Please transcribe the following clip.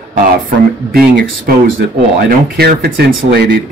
from being exposed at all. I don't care if it's insulated.